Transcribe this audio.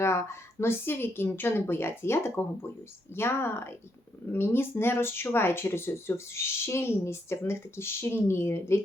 носів, які нічого не бояться. Я такого боюсь. Мені не розчуває через цю щільність, в них такі щільні.